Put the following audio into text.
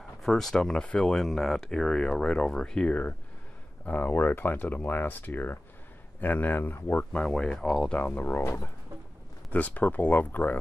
First, I'm going to fill in that area right over here where I planted them last year, and then work my way all down the road. This purple lovegrass